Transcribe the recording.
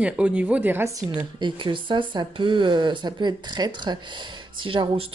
Au niveau des racines et que ça peut être traître si j'arrose.